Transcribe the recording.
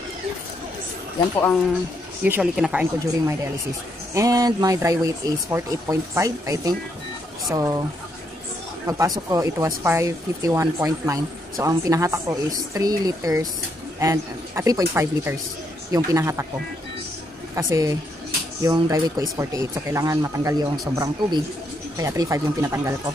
Yan po ang usually kinakain ko during my dialysis. And my dry weight is 48.5, I think. So, pagpasok ko, it was 551.9. So, ang pinahatak ko is 3 liters and 3.5 liters yung pinahatak ko. Kasi, yung dry weight ko is 48. So, kailangan matanggal yung sobrang tubig. Kaya 3.5 yung pinatanggal ko.